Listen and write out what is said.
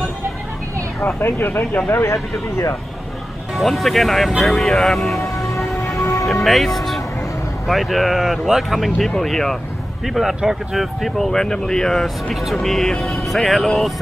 Thank you, thank you. I'm very happy to be here. Once again, I am very amazed by the welcoming people here. People are talkative, people randomly speak to me, say hello,